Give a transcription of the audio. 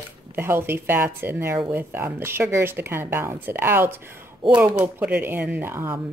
the healthy fats in there with the sugars to kind of balance it out, or we'll put it in